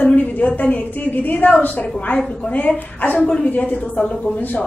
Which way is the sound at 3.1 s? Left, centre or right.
Left.